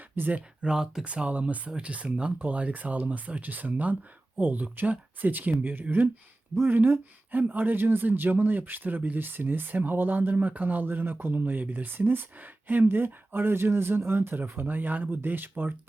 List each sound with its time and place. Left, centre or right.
0.2 s speech: right
0.6 s speech: centre
1.0 s speech: right